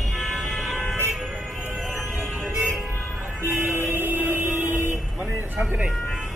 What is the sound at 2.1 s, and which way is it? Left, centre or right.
Music, right.